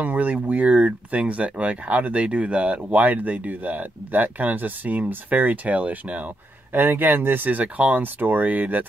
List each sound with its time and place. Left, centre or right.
0.0 s speech: right
2.9 s speech: right
6.7 s speech: right
7.4 s speech: right
8.2 s speech: right